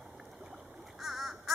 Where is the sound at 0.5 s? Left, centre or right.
Centre.